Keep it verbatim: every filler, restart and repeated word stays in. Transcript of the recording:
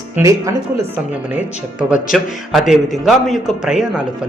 అనుకూల సమయమనే చెప్పవచ్చు. అదేవిధంగా మీ యొక్క ప్రయాణాలు.